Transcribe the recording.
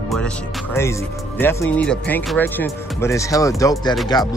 Boy, that shit crazy. Definitely need a paint correction, but it's hella dope that it got blue.